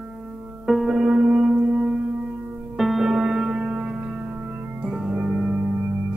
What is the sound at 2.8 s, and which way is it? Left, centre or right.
Music, centre.